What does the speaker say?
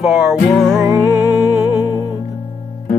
Our world.